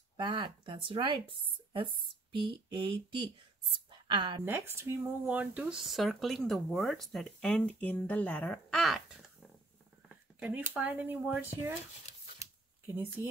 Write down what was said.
Spat. That's right. S-P-A-T. Spat. Next, we move on to circling the words that end in the letter at. Can we find any words here? Can you see